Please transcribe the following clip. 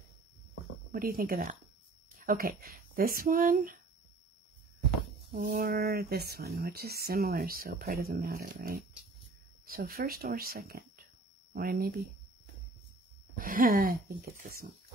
What do you think of that? Okay, this one or this one, which is similar, so it probably doesn't matter, right? So first or second? Or maybe, I think it's this one.